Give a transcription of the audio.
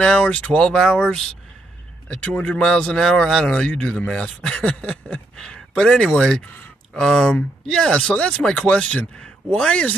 Hours, 12 hours at 200 miles an hour? I don't know. You do the math. But anyway, yeah, so that's my question. Why is